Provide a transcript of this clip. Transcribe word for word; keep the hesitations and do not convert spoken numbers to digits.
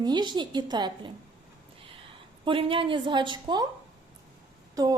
Ніжні і теплі. В порівнянні з гачком, то